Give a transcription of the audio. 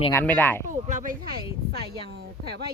อย่างนั้นไม่ได้ ปลูกเราไปใส่อย่างแถวว่า